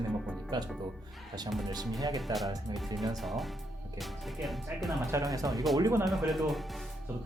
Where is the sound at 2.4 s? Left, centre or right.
Right.